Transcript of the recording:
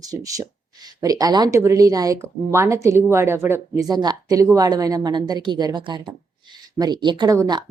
విషయం. మరి అలాంటి మురళీ నాయక్ మన తెలుగువాడు అవ్వడం నిజంగా తెలుగువాడమైన మనందరికీ గర్వకారణం. మరి ఎక్కడ ఉన్నా